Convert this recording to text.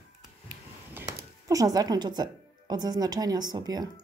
Można zacząć od zaznaczenia sobie.